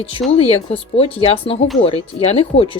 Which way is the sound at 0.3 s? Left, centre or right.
Left.